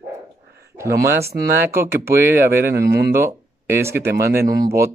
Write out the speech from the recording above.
Lo más naco que puede haber en el mundo es que te manden un bot.